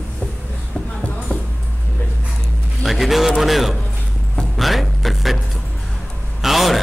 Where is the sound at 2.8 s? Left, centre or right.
Centre.